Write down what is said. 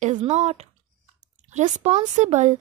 is not responsible.